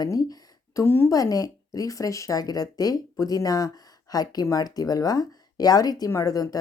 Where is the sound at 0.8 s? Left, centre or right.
Left.